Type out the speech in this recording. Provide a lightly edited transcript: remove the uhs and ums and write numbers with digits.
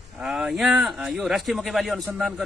यहाँ यो राष्ट्रिय मकै बाली अनुसन्धान।